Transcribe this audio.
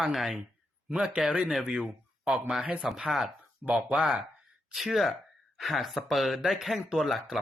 ไง เมื่อแกรี่ เนวิลล์ออกมาให้สัมภาษณ์บอกว่าเชื่อหากสเปอร์ได้แข้งตัวหลักกลับ